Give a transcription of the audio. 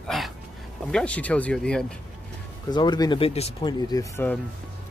I'm glad she tells you at the end, because I would have been a bit disappointed if.